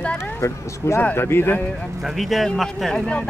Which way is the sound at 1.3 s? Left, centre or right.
Left.